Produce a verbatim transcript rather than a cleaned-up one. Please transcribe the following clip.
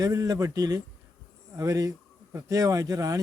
നിലവിലുള്ള പെട്ടിയിൽ അവർ പ്രത്യേകമായിട്ട് റാണി.